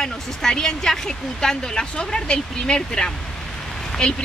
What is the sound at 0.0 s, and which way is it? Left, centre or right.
Speech, centre.